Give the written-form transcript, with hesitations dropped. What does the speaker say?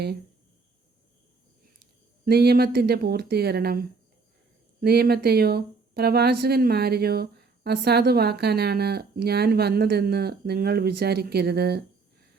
നിയമത്തിന്റെ പൂർത്തീകരണം. നിയമത്തെയോ പ്രവാചകന്മാരെയോ അസാധുവാക്കാനാണ് ഞാൻ വന്നതെന്ന് നിങ്ങൾ വിചാരിക്കരുത്.